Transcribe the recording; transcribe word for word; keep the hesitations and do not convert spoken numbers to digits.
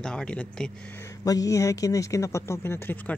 Hard ही लगते हैं। बस ये है कि ना इसके ना पत्तों पे ना थ्रिप्स का।